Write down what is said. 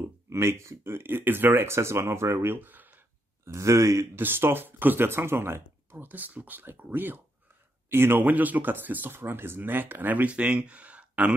Make it's very excessive and not very real. The stuff, because there are times where I'm like, bro, this looks like real. You know, when you just look at his stuff around his neck and everything, and